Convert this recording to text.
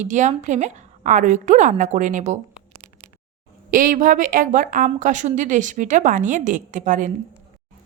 Medium ফ্লেমে আরও একটু রান্না করে নেব। এইভাবে একবার আম কাসুন্দির রেসিপিটা বানিয়ে দেখতে পারেন।